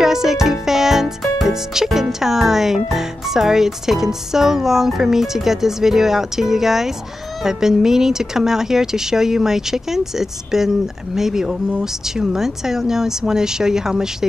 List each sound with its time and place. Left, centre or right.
0.0 s music: centre
1.5 s speech: centre